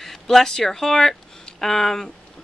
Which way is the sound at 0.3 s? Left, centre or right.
Centre.